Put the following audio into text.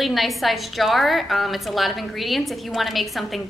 Nice sized jar. It's a lot of ingredients. If you want to make something